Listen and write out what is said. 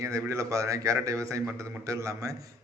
இந்த வீடியோவில் பாருங்கள், கேரட்டை விவசாயம் பண்ணுறது மட்டும் இல்லாமல்.